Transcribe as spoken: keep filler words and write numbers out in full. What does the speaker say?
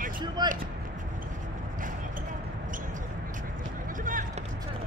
Mike.